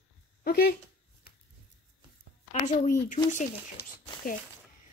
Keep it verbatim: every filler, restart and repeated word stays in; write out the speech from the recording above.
Okay. Also, we need two signatures. Okay.